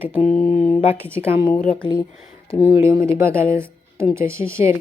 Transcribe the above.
तिथून बाकीची कामं उरकली. तुम्ही व्हिडिओमध्ये बघायला, तुमच्याशी शेअर.